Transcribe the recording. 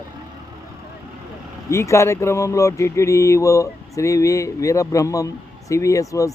ఈ కార్యక్రమంలో TTD EO Shri V Veerabrahmam, CVSO.